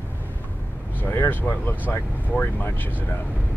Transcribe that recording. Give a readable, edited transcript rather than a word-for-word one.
So here's what it looks like before he munches it up.